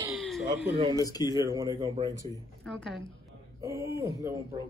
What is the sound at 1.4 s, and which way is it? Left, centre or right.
Speech, centre.